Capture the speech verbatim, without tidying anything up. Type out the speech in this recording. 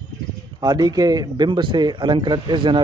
आदि के बिंब से अलंकृत इस।